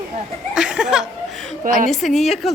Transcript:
Anne sen iyi yakalıyorsun.